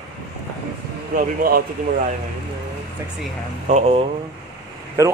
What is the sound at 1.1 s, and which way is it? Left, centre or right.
Speech, right.